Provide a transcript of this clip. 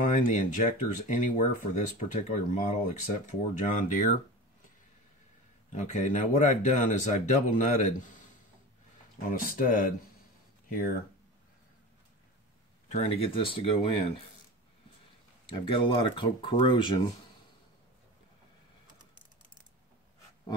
Find the injectors anywhere for this particular model except for John Deere. Okay, now what I've done is I've double nutted on a stud here, trying to get this to go in. I've got a lot of corrosion.